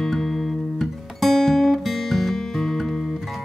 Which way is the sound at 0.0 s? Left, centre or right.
Centre.